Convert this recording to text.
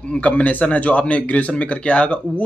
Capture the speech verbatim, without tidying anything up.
Combination है जो आपने ग्रेजुएशन में करके आएगा वो।